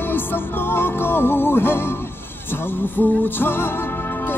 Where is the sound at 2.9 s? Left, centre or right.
Left.